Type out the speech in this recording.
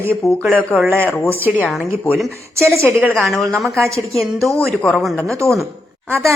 വലിയ പൂക്കളൊക്കെ ഉള്ള റോസ് ചെടിയാണെങ്കിൽ പോലും ചില ചെടികൾ കാണുമ്പോൾ നമുക്ക് ആ ചെടിക്ക് എന്തോ ഒരു കുറവുണ്ടെന്ന് തോന്നും.